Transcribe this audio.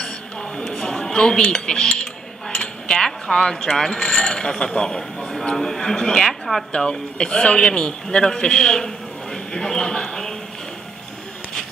Goby fish. Cá kho, John. Cá kho tộ. Cá kho tộ. It's so yummy. Little fish.